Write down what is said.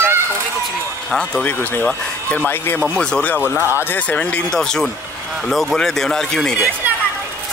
तो भी कुछ नहीं हुआ। हाँ, तो भी कुछ नहीं हुआ। खैर माइक नहीं है मम्मू, जोर का बोलना। आज है 17 जून, लोग बोल रहे देवनार क्यों नहीं गए?